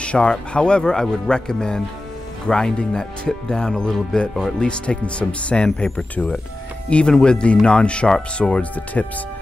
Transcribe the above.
Sharp. However, I would recommend grinding that tip down a little bit, or at least taking some sandpaper to it. Even with the non-sharp swords, the tips